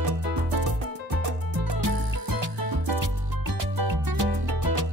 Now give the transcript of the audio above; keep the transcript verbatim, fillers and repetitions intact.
(no speech)